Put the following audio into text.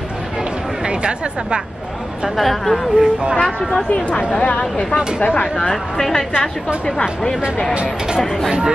提走78，等等啦嚇。炸雪糕先要排隊啊，其他唔使排隊，淨係炸雪糕先排。你要咩味？